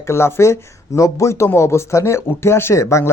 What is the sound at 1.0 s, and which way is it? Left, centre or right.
Speech, left.